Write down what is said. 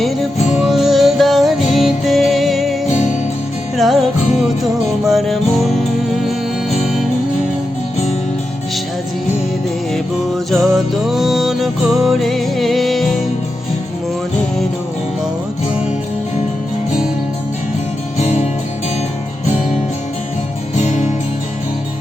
ফুলদানিতে রাখো তোমার মন, সাজিয়ে দেব যতন করে মনের মতন।